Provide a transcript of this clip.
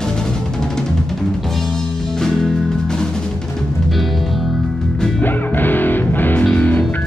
(no speech)